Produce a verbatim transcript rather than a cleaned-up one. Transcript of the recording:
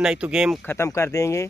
नहीं तो गेम ख़त्म कर देंगे।